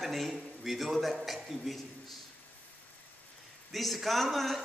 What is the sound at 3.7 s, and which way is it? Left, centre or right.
Speech, centre.